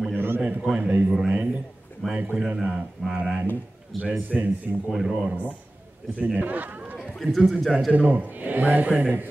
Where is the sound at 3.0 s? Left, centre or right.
Centre.